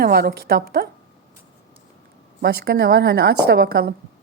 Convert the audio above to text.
Ne var o kitapta? Başka ne var? Hani aç da bakalım.